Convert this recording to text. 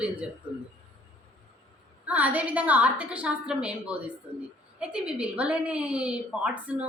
గురించి చెప్తుంది. అదేవిధంగా ఆర్థిక శాస్త్రం ఏం బోధిస్తుంది? అయితే ఇవి విలువలేని పార్ట్స్ను.